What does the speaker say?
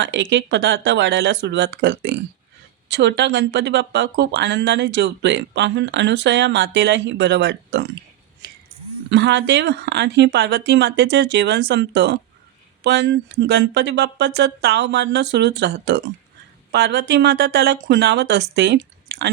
एक एक पदार्थ वाढायला सुरुवात करते. छोटा गणपती बाप्पा खूप आनंदाने जेवतोय पाहून अनुसया मातेलाही बरं वाटतं. महादेव आणि पार्वती मातेचं जेवण संपतं, पण गणपती बाप्पाचं ताव मारणं सुरूच राहतं. पार्वती माता त्याला खुणावत असते. आणि.